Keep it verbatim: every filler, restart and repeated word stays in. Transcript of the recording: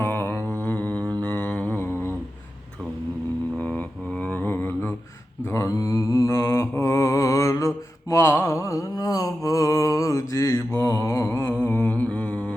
ধন্য হলো, ধন্য হলো মানব জীবন।